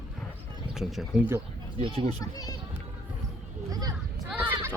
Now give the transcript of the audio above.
전체 공격 이어지고 있습니다.